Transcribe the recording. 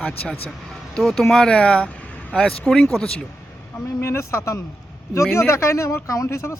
আচ্ছা আচ্ছা, তো তোমার স্কোরিং কত ছিল? আমি মেনে 57, যদিও দেখায়নি, আমার কাউন্ট হিসাবে।